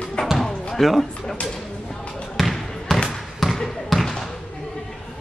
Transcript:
Ja.